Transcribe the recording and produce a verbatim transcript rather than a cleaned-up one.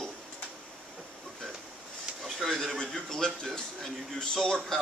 Okay. Australia did it with eucalyptus, and you do solar power.